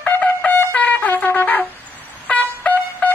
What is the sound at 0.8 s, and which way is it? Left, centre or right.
Shofar, left.